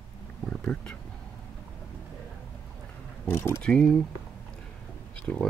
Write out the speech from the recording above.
Winner picked. 114. Still.